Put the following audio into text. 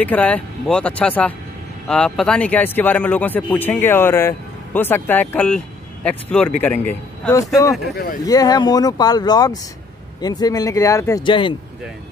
दिख रहा है बहुत अच्छा सा, पता नहीं क्या इसके बारे में लोगों से पूछेंगे और हो सकता है कल एक्सप्लोर भी करेंगे। दोस्तों ये है मोनू पाल व्लॉग्स, इनसे मिलने के लिए आ रहे थे। जय हिंद।